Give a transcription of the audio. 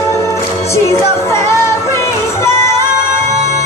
She's a fairy.